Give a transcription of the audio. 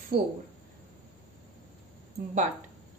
4. But.